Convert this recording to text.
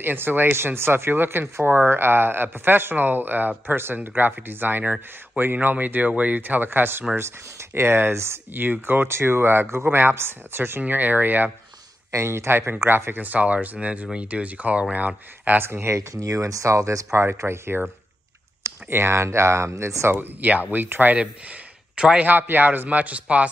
Installation. So if you're looking for a professional person, graphic designer, what you normally do, what you tell the customers is you go to Google Maps, search in your area, and you type in graphic installers. And then what you do is you call around asking, hey, can you install this product right here? And so, yeah, we try to help you out as much as possible.